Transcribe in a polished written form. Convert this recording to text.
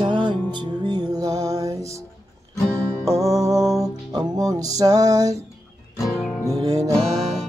Time to realize, oh, I'm on your side. Didn't I?